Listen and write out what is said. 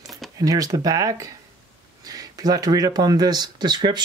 And here's the back. If you'd like to read up on this description.